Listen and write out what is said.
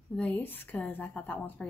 Vase, because I thought that one was pretty